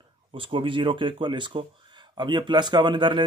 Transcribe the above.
उसको भी 0 के इक्वल इसको। अब ये प्लस का 1 इधर ले।